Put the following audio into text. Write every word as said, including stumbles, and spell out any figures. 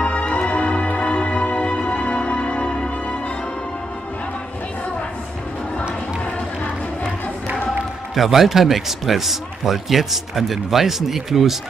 Der Waldheim-Express rollt jetzt an den weißen Iglus.